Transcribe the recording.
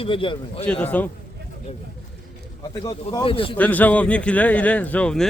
Będziemy. Gdzie to są? A tego Ten żałobnik ile? Ile żałobny?